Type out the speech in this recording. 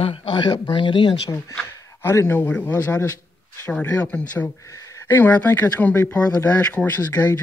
I helped bring it in, so I didn't know what it was. I just started helping. So anyway, I think that's going to be part of the dash course's gauge.